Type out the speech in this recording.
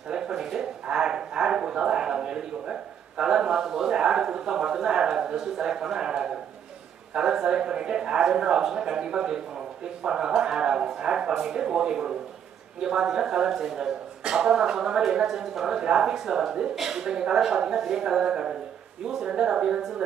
Select பண்ணிட்டு add கொடுத்தா தான் ஆட் ஆகும். எழுதிக்கோங்க. கலர் மாற்றும் போது ஆட் கொடுத்தா மட்டும்தான் ஆட் ஆகும். ஜஸ்ட் செலக்ட் பண்ணால் ஆட் ஆகாது. கலர் செலக்ட் பண்ணிட்டு ஆடுன்ற ஆப்ஷனை கண்டிப்பாக கிளிக் பண்ணணும். கிளிக் பண்ணால் தான் ஆட் ஆகும். ஆட் பண்ணிட்டு ஓகே கொடுக்கணும். இங்கே பார்த்தீங்கன்னா கலர் சேஞ்ச் ஆகும். அப்புறம் நான் சொன்ன மாதிரி என்ன சேஞ்ச் பண்ணாலும் கிராஃபிக்ஸில் வந்து இப்போ இங்கே கலர் பார்த்தீங்கன்னா கிரே கலராக காட்டுது. Use render appearance.